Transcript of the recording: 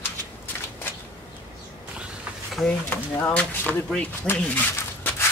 Okay, and now for the brake clean.